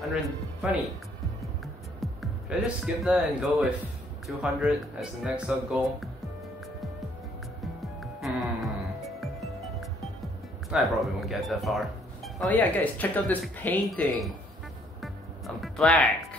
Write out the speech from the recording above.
120. Should I just skip that and go with 200 as the next sub goal? I probably won't get that far. Oh yeah, guys, check out this painting. I'm back.